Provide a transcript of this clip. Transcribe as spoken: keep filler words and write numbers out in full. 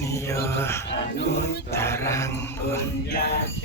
โย อนุตตรังปุญญา